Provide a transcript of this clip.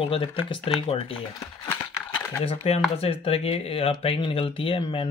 खोलकर देखते हैं किस तरह की क्वालिटी है। तो देख सकते हैं अंदर से इस तरह की पैकिंग निकलती है।